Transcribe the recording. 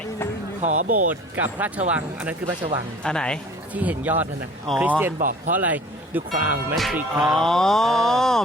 หอโบสถ์กับพระราชวัง อันนั้นคือพระราชวัง อันไหน ที่เห็นยอดนั่นนะ อ๋อ คริสเตียนบอกเพราะอะไรดู crown ไหม three อ๋อ crown.